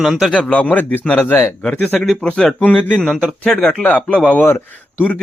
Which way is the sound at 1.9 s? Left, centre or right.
Centre.